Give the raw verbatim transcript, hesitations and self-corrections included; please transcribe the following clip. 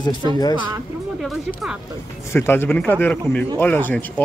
dezesseis reais. Quatro modelos de capas. Você tá de brincadeira comigo. Olha, gente.